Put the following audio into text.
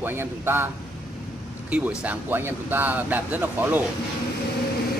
Của anh em chúng ta khi buổi sáng của anh em chúng ta đạp rất là khó lổ.